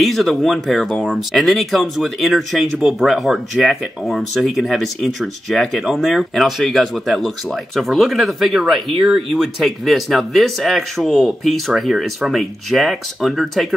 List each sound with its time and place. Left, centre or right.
0.0 s speech: centre